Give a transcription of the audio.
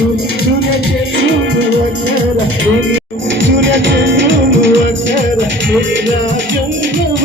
సూర్యచంద్రులు అక్కర, సూర్యచంద్రులు అక్కర లేని రాజ్యంలో.